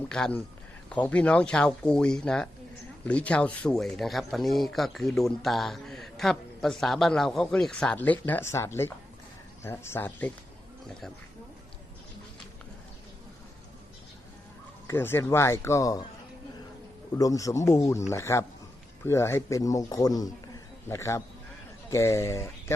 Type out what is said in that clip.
คัญของพี่น้องชาวกุยนะ หรือชาวสวยนะครับอันนี้ก็คือโดนตา ถ้าภาษาบ้านเราเขาก็เรียกศาสตร์เล็กนะศาสตร์เล็ก นะศาสตร์เล็กนะครับ เครื่องเส้นไหว้ก็ อุดมสมบูรณ์นะครับ เพื่อให้เป็นมงคล นะครับ แก่เจ้า